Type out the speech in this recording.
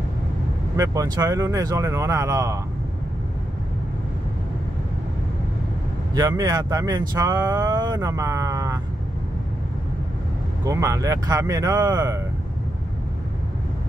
Mej puas ntshaw ib lub neej zoo le nuav na los? Yog mej has tas mej ntshaw no mas kuv mam le qha mej nawb.